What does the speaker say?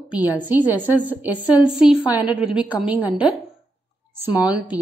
PLCs. SLC 500 will be coming under small